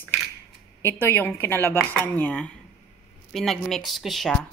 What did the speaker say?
Ito yung kinalabasan niya. Pinagmix ko siya.